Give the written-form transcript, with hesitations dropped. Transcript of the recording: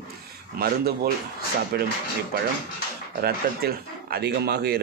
மருந்து போல் சாப்பிடும் இப்பழம் இரத்தத்தில் அதிகமாக.